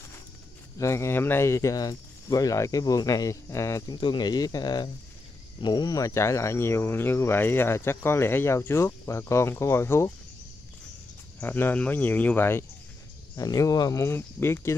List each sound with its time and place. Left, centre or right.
0.7 s speech: centre
11.3 s speech: centre